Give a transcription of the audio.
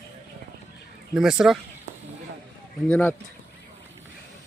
ನಿಮ್ಮ ಹೆಸರು? ಮಂಜುನಾಥ್.